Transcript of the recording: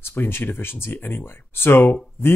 spleen qi deficiency anyway. So these